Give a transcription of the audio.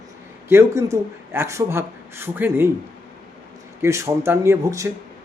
কেউ কিন্তু 100 ভাগ সুখে নেই। কেউ সন্তান নিয়ে ভুগছে।